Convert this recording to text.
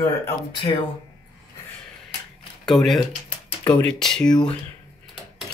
L2. Go to 2.